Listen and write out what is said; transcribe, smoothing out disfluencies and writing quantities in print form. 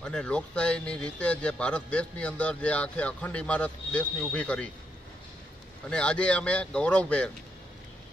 અને લોકશાહીની રીતે જે ભારત દેશની અંદર જે આખે અખંડ ઇમારત દેશની ઊભી કરી અને આજે અમે ગૌરવભેર.